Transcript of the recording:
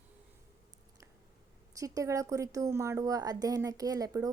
ಚಿಟ್ಟೆಗಳ ಕುರಿತು ಮಾಡುವ ಅಧ್ಯಯನಕ್ಕೆ.